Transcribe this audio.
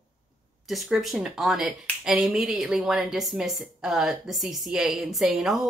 description on it and immediately want to dismiss the CCA and saying, oh,